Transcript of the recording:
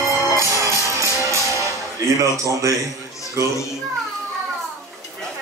Il n'entendait que.